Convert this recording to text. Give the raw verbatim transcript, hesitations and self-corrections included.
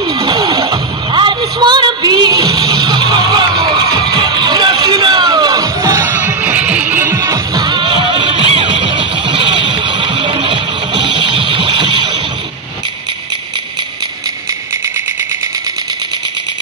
I just wanna be. Nacional!